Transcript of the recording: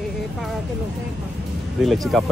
Para que lo sepan. Dile, chica.